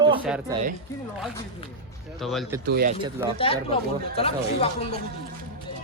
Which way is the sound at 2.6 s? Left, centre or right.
Right.